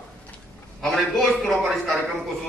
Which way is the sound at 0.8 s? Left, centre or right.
Centre.